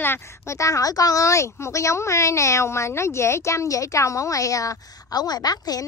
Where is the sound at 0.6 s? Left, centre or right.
Left.